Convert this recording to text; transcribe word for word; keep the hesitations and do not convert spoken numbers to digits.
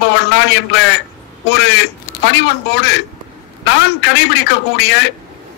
நான் என்ற ஒரு பணிவன்போடு நான் கடைபிடிக்கக்கூடிய.